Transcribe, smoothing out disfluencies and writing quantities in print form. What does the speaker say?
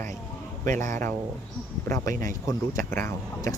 เวลาเราไปไหนคนรู้จักเราจาก